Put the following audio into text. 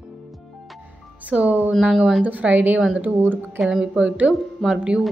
So நாங்கள் வந்து Friday வந்துட்டு ஊருக்கு கிளம்பி போயிட்டு மறுபடியும்.